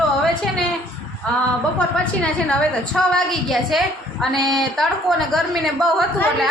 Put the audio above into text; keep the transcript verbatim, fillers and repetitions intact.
હવે છે ને અ, બપોર પછીના છે ને હવે તો છ વાગી ગયા છે અને તડકો ને ગરમીને બહુ હતું એટલે.